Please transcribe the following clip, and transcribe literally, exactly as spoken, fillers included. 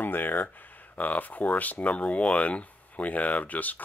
From there, uh, of course, number one, we have just